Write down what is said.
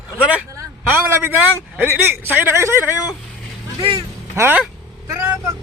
Tara. Ha, malapit na lang. Eh, di, sakay na kayo, sakay na kayo. Hindi. Ha? Tara, pag.